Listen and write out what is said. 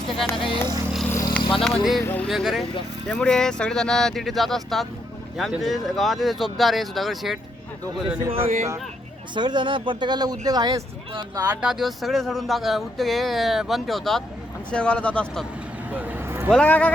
ते काय ना काही मनामध्ये वगैरे, त्यामुळे सगळेजण तिथे जात असतात. हे आमचे गावातले चोपदार आहे सुधाकर शेठ, सगळेजण, प्रत्येकाला उद्योग आहेच, पण 8-10 दिवस सगळे सोडून उद्योग हे बंद ठेवतात आणि शेगावला जात असतात. बोला काका.